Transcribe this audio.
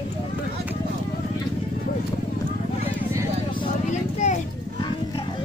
Bilang teh.